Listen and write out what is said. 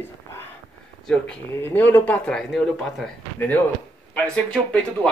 Pá, sei o que, nem olhou pra trás, nem olhou pra trás, entendeu? Parecia que tinha o peito do